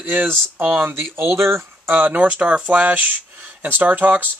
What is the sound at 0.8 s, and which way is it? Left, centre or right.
A man's voice, right.